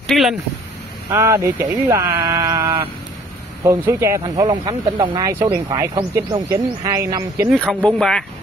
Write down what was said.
Trí Linh, địa chỉ là phường Suối Tre, thành phố Long Khánh, tỉnh Đồng Nai, số điện thoại 0909 259 043.